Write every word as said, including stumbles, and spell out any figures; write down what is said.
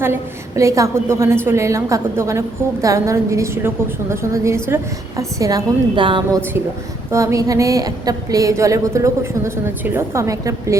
তাহলে বলে এই কাকুর দোকানে চলে এলাম। কাকুর দোকানে খুব দারুণ দারুণ জিনিস ছিল, খুব সুন্দর সুন্দর জিনিস ছিল, আর সেরকম দামও ছিল। তো আমি এখানে একটা প্লে জলের বোতলও খুব সুন্দর সুন্দর ছিল। তো আমি একটা প্লে।